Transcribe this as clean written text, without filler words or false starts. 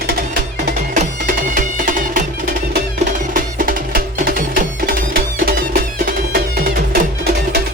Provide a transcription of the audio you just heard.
(no speech)